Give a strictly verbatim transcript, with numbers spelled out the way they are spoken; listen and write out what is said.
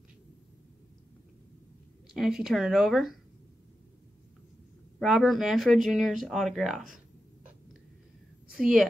And if you turn it over, Robert Manfred Junior's autograph. So yeah.